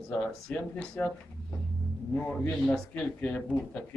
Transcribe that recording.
За 70. Ну, він наскільки був такий.